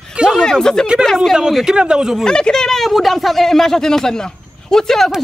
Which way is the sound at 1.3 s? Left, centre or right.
Centre.